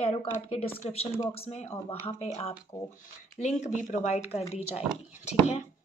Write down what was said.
Tarot card के description box में, और वहाँ पे आपको लिंक भी प्रोवाइड कर दी जाएगी, ठीक है।